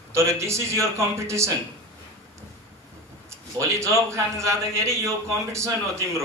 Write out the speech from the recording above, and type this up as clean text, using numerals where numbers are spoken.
तर this is your competition. भोलि जब खान जाँदाखेरि यो कम्पिटिसन हो तिम्रो।